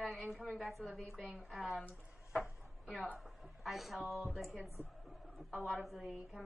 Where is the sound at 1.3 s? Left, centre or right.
Centre.